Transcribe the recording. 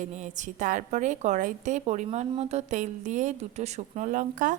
নিয়েছি। তারপরে কড়াইতে পরিমাণ মতো তেল দিয়ে দুটো শুকনো লঙ্কা।